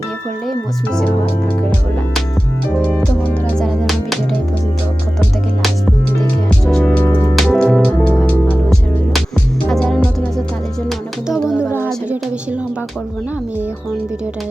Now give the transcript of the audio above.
দিয়ে করলেই মুচমুচে হয় পাকোড়াগুলো। তো বন্ধুরা, যারা যারা আমার ভিডিওটা এই পর্যন্ত প্রথম থেকে লাস্ট পর্যন্ত দেখে আসছো, সবাইকে অনেক অনেক ধন্যবাদ, দোয়া এবং ভালোবাসা রইল। আর যারা নতুন আছে তাদের জন্য অনেক। তো বন্ধুরা, আর ভিডিওটা বেশি লম্বা করবো না, আমি এখন ভিডিওটা।